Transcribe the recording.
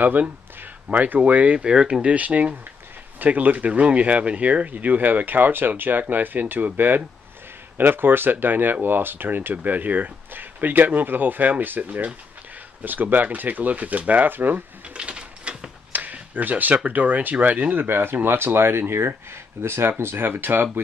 Oven, microwave, air conditioning. Take a look at the room you have in here. You do have a couch that'll jackknife into a bed. And of course that dinette will also turn into a bed here. But you got room for the whole family sitting there. Let's go back and take a look at the bathroom. There's that separate door entry right into the bathroom. Lots of light in here. And this happens to have a tub.